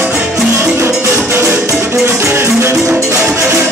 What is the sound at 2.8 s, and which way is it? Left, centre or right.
Music, right.